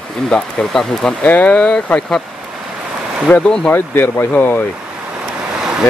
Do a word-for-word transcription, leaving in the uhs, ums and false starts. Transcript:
In da tel tak hu khan e khai khat ve don mai der bai hoi.